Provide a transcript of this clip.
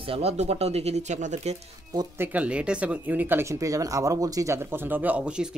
সালোয়ার দুপাট্টাও দেখিয়ে দিচ্ছি আপনাদেরকে। প্রত্যেকটা লেটেস্ট এবং ইউনিক কালেকশন পেয়ে যাবেন। আবারও বলছি, যাদের পছন্দ হবে অবশ্যই।